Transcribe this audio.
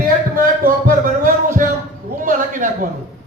ટેટમાં topper બનવાનું છે, આમ રૂમમાં લખી નાખવાનું.